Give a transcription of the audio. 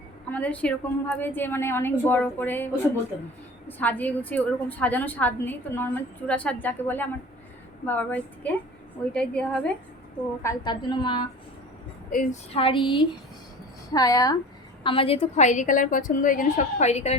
আমাদের সেরকমভাবে যে মানে অনেক বড় করে ওসব বলতে না, সাজিয়ে গুছিয়ে ওরকম সাজানো স্বাদ নেই, তো নর্মাল চূড়া সাজ যাকে বলে আমার বাবার বাড়ির থেকে ওইটাই দেওয়া হবে। তো কাল তার জন্য মা এই শাড়ি, সায়া, আমার যেহেতু খয়েরি কালার পছন্দ এই জন্য সব খয়েরি কালার।